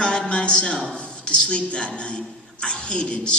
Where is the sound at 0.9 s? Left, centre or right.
Left.